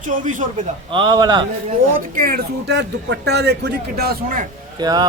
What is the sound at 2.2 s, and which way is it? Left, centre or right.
Speech, right.